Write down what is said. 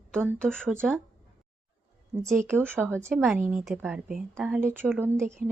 অত্যন্ত সোজা, যে কেউ সহজে বানিয়ে নিতে পারবে। তাহলে চলুন দেখে।